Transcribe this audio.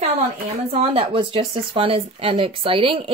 Found on Amazon that was just as fun and exciting.